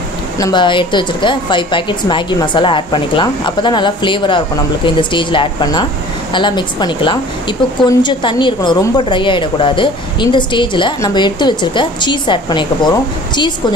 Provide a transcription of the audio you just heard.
நம்ம எடுத்து வச்சுருக்க 5 packets Maggi masala add பண்ணிக்கலாம். அப்போ தான் நல்லா ஃப்ளேவராக இருக்கும் நம்மளுக்கு. இந்த ஸ்டேஜில் ஆட் பண்ணால் நல்லா மிக்ஸ் பண்ணிக்கலாம். இப்போ கொஞ்சம் தண்ணி இருக்கணும், ரொம்ப ட்ரை ஆகிடக்கூடாது. இந்த ஸ்டேஜில் நம்ம எடுத்து வச்சுருக்க சீஸ் ஆட் பண்ணிக்க போகிறோம். சீஸ் கொஞ்சம்